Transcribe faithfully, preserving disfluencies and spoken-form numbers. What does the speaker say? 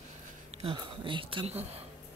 Ah, ahí estamos.